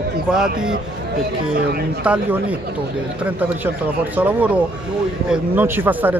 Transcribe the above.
Preoccupati perché un taglio netto del 30% della forza lavoro non ci fa stare.